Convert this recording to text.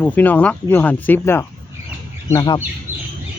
พี่น้องเนาะ อยู่หั่น 10 แล้วนะครับ